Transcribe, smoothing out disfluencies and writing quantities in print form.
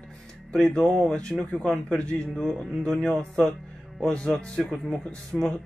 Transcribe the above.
Prej duave që nuk ju kanë përgjigj në dunja thot: O Zot, sikur.